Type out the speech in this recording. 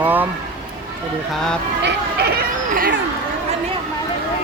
ม สวัสดีครับ อันนี้ออกมาเลย